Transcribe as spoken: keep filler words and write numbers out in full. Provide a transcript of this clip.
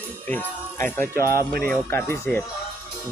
นี่ไอ้สจมื้อนี้โอกาสพิเศษ